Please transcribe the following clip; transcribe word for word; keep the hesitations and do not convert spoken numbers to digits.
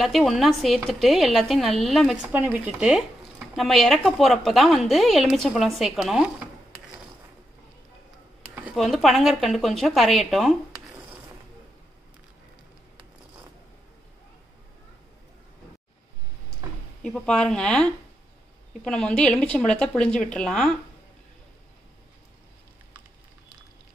எல்லாத்தையும் ஒன்றா சேர்த்துட்டு எல்லாத்தையும் நல்லா மிக்ஸ் பண்ணி விட்டுட்டு நம்ம இறக்க போகிறப்ப தான் வந்து எலுமிச்சம்பழம் சேர்க்கணும். இப்போ வந்து பனங்கற்கண்டு கொஞ்சம் கரையட்டும். இப்போ பாருங்கள், இப்போ நம்ம வந்து எலுமிச்சம்பழத்தை புழிஞ்சு விட்டுடலாம்.